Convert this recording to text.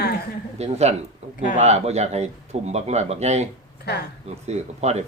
เป็นสั้นผู้ว่าบ่อยากให้ทุ่มบักน้อยบักใหญ่ ค่ะ ซื้อก็พอได้